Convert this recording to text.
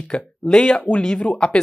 Leia o livro Apesar.